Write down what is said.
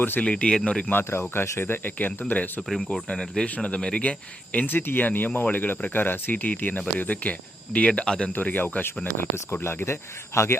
ಇಲ್ಲಿ ಡಿಎಡ್ನವರಿಗೆ ಮಾತ್ರ ಅವಕಾಶ ಇದೆ. ಯಾಕೆ ಅಂತಂದರೆ ಸುಪ್ರೀಂ ಕೋರ್ಟ್ನ ನಿರ್ದೇಶನದ ಮೇರೆಗೆ ಎನ್ಸಿಟಿಯ ನಿಯಮಾವಳಿಗಳ ಪ್ರಕಾರ ಸಿಟಿಇಟಿಯನ್ನು ಬರೆಯೋದಕ್ಕೆ ಡಿಎಡ್ ಆದಂಥವರಿಗೆ ಅವಕಾಶವನ್ನು ಕಲ್ಪಿಸಿಕೊಡಲಾಗಿದೆ. ಹಾಗೆ.